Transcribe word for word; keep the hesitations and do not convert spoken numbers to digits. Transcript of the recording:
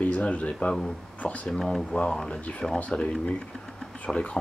Paysage, vous n'allez pas forcément voir la différence à l'œil nu sur l'écran.